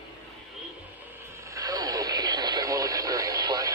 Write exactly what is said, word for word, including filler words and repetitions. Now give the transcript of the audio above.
Some locations that will experience flash.